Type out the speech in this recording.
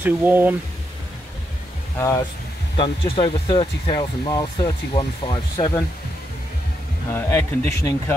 Too worn. It's done just over 30,000 miles, 3157. Air conditioning.